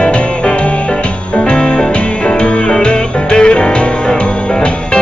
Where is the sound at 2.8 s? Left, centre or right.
Left.